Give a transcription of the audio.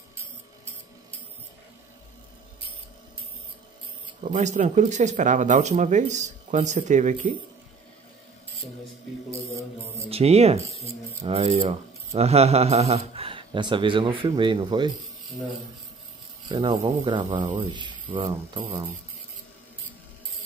Foi mais tranquilo que você esperava. Da última vez, quando você teve aqui? Tinha uma espícula grandona aí. Tinha? Tinha. Aí, ó. Essa vez eu não filmei, não foi? Não. Falei, não, vamos gravar hoje? Vamos, então vamos.